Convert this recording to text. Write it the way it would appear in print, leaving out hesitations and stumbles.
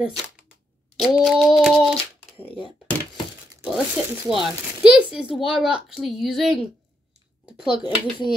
This. Oh, okay, yep. But let's get this wire. This is the wire we're actually using to plug everything.